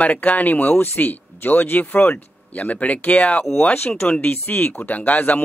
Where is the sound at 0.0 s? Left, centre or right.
Left.